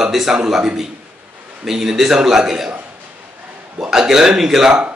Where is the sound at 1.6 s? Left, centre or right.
Centre.